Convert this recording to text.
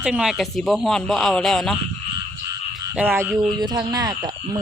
จักหน่อยก็สิบ่ฮ้อนบ่เอาแล้วเนาะ แต่ว่าอยู่ทางหน้าก็ม